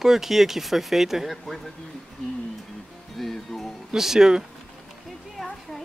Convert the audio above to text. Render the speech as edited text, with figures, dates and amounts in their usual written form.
Por que que foi feita? É coisa do Silvio. Que acha?